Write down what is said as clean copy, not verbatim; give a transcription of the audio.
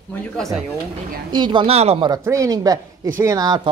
Mondjuk az a jó, igen. Így van, nálam marad tréningbe, és én általában.